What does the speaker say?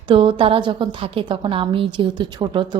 তো তারা যখন থাকে তখন আমি যেহেতু ছোট, তো